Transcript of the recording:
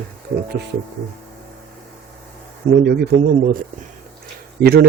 그건 어쩔 수 없고. 뭐 여기 보면 뭐 이런.